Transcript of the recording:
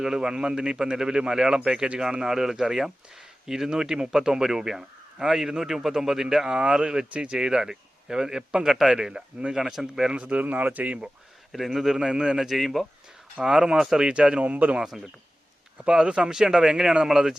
1 മന്തിന് ഇപ്പം നിലവിൽ മലയാളം പാക്കേജ് കാണുന്ന ആളുകൾക്ക് അറിയാം 239 രൂപയാണ്. ആ 239-ന്റെ 6 വെച്ച് ചെയ്താൽ എപ്പം കട്ടായാലും ഇല്ല. ഇന്ന് കണക്ഷൻ ബാലൻസ് തീർന്ന് നാളെ ചെയ്യുമ്പോൾ, ഇല്ല ഇന്ന് തീർന്ന ഇന്ന് തന്നെ ചെയ്യുമ്പോൾ 6 മാസത്തെ റീചാർജിന് 9 മാസം കിട്ടും. അപ്പോൾ അത് സംശയം ഉണ്ടാവും, എങ്ങനെയാണ് നമ്മളത്